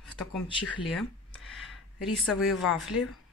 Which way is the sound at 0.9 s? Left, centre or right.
Centre.